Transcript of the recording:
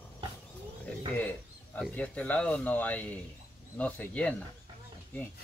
Es que aquí a este lado no hay, no se llena. Aquí.